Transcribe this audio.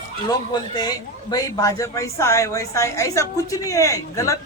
लोग बोलते हैं, भाई, भाजपा ऐसा है, वैसा है, ऐसा कुछ नहीं है, गलत।